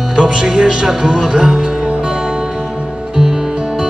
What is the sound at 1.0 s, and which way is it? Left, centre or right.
Music, centre.